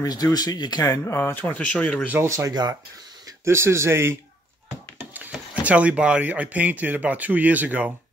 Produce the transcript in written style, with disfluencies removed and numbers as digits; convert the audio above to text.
Reduce it, you can. I just wanted to show you the results I got. This is a Tele body I painted about 2 years ago.